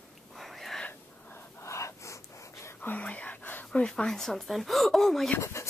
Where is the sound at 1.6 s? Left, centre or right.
Left.